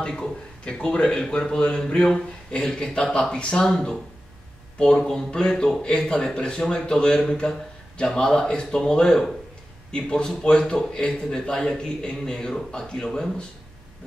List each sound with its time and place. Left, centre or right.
0.7 s a man's voice: centre